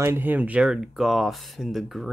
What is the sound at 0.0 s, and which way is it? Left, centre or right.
Speech, centre.